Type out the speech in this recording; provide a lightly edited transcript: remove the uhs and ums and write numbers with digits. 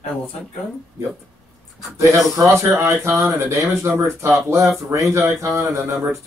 Elephant gun? Yep. They have a crosshair icon and a damage number at the top left, range icon and a number at the